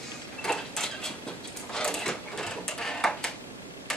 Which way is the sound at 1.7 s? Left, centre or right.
Centre.